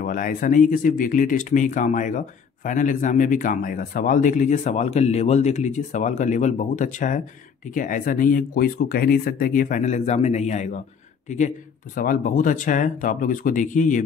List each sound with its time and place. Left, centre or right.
0.0 s speech: left